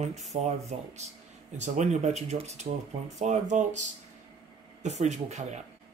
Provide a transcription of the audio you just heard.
12.5 volts. And so when your battery drops to 12.5 volts, the fridge will cut out.